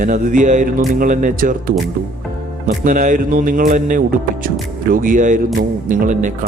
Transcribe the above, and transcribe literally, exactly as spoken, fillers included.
ഞാൻ അതിഥിയായിരുന്നു, നിങ്ങൾ എന്നെ ചേർത്തുകൊണ്ടു. നഗ്നനായിരുന്നു, നിങ്ങൾ എന്നെ ഉടുപ്പിച്ചു. രോഗിയായിരുന്നു, നിങ്ങൾ എന്നെ.